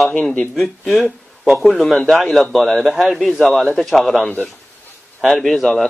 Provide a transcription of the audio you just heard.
Kahindir, bütdür və kullu mən da'a ilə-dalalə və hər bir zəlalətə çağırandır. Hər bir zəlalətə.